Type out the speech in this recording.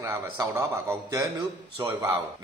Ra và sau đó bà con chế nước sôi vào.